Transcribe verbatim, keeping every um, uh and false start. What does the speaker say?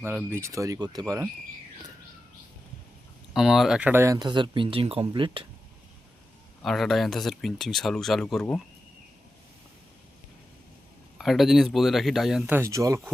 আপনারা বীজ তৈরি করতে পারেন। আমার একটা ডায়ান্থাসের পিঞ্চিং কমপ্লিট, আর একটা ডায়ান্থাসের পিঞ্চিং চালু চালু করব। আর একটা জিনিস বলে রাখি, ডায়ান্থাস জল খুব।